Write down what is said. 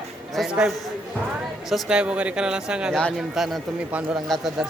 Subscribe वगैरे करायला सांगा. या निमित्तानं तुम्ही पांडुरंगाचं दर्शन.